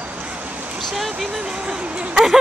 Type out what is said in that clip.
Michelle, be my mom.